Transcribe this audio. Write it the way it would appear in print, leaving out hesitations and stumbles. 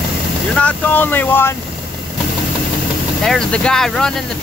You're not the only one. There's the guy running the